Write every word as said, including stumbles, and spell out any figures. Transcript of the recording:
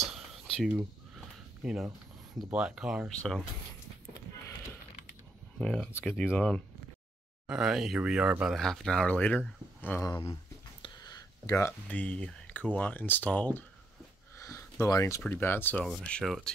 To, you know, the black car. So yeah, let's get these on. All right, here we are about a half an hour later. Um, got the Kuat installed. The lighting's pretty bad, so I'm gonna show it to